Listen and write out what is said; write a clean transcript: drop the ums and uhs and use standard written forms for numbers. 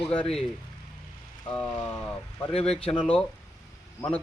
గారి పర్యవేక్షణలో మనకు.